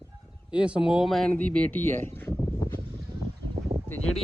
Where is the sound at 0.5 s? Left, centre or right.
Centre.